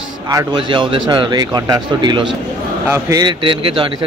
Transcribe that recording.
8 बजी आउँदैछ र 1 घन्टा जस्तो ढिलो छ। अब फेरि ट्रेनकै जर्नी छ।